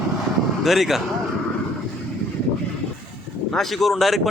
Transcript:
घरी का? नाशिकवरून डायरेक्ट.